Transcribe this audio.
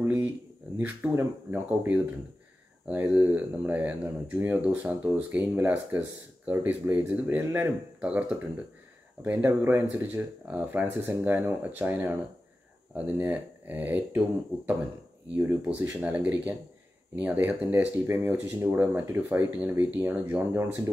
പുള്ളി നിഷ്ഠൂരം നോക്കൗട്ട് ചെയ്തിട്ടുണ്ട്. അതായത് നമ്മുടെ എന്താണ് Junior dos Santos, Cain Velasquez, Curtis Blaydes, ഇവരെല്ലാവരും തകർത്തിട്ടുണ്ട്. അപ്പോൾ എന്റെ അഭിപ്രായം അനുസരിച്ച് ഫ്രാൻസിസ് എൻഗാനോ അച്ചായനാണ് അതിന് ഏറ്റവും ഉത്തമൻ ഈ ഒരു പൊസിഷൻ അലങ്കരിക്കാൻ. ഇനി അദ്ദേഹത്തിന്റെ സ്റ്റീപ്പെ മിയോച്ചിച്ചിന്റെ കൂടെ മറ്റൊരു ഫൈറ്റ് ഞാൻ വെയിറ്റ് ചെയ്യുകയാണ്. ജോൺ ജോൺസിൻ്റെ.